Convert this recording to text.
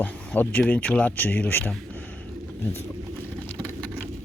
Od 9 lat czy iluś tam. Więc.